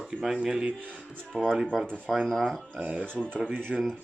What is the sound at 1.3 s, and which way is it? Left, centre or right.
Speech, centre.